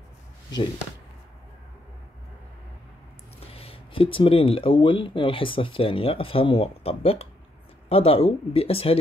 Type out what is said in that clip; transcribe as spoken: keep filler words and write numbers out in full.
جيد. في التمرين الأول من الحصة الثانية أفهم وأطبق، أضع بأسهل.